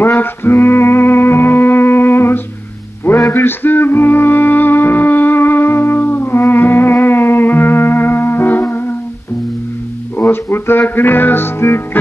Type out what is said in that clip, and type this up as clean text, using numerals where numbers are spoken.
Αυτούς που εμπιστευόμουν, ώσπου τα χρειάστηκα.